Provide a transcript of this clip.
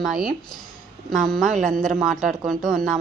అమ్మాయి, మా అమ్మ వీళ్ళందరూ మాట్లాడుకుంటూ ఉన్నాము.